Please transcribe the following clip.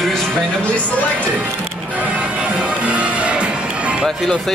Randomly selected. Va a decir los 6.